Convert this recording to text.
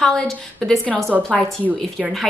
College, but this can also apply to you if you're in high